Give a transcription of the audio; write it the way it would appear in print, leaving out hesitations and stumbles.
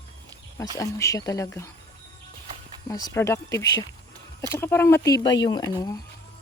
Mas ano siya talaga. Mas productive siya. At saka parang matibay yung ano.